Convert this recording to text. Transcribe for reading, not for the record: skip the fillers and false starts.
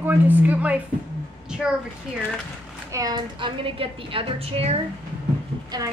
I'm going to scoot my chair over here, and I'm going to get the other chair, and I